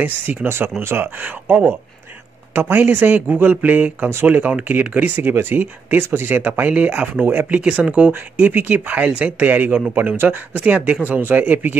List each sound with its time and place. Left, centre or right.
0.0 s speech: right
0.5 s speech: right; by 7.1 s centre
7.2 s speech: right
7.9 s speech: right